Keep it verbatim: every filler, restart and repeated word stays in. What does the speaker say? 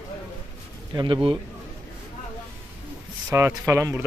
Hem de bu saati falan burada.